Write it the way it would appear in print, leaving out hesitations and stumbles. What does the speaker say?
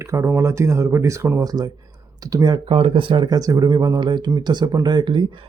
कार्डवर मला 3000 रुपये डिस्काउंट बसला आहे. तर तुम्ही हा कार्ड कसं ॲड करायचा व्हिडिओ मी बनवला आहे. तुम्ही तसं पण डायरेक्टली.